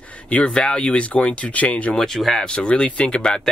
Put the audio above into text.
Your value is going to change in what you have. So really think about that.